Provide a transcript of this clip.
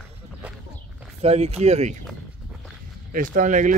Zariquiegui. He estado en la iglesia.